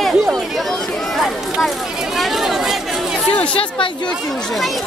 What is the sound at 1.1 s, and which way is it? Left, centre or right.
Chatter, centre.